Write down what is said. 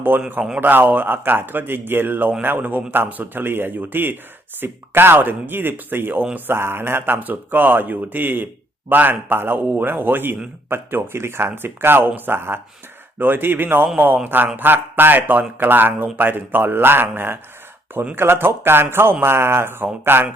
บนของเราอากาศก็จะเย็นลงนะอุณหภูมิต่ำสุดเฉลี่ยอยู่ที่ 19ถึง24 องศานะฮะต่ำสุดก็อยู่ที่บ้านป่าละอูนะหัวหินประจวบคีรีขันธ์19 องศา โดยที่พี่น้องมองทางภาคใต้ตอนกลางลงไปถึงตอนล่างนะฮะ ผลกระทบการเข้ามาของการ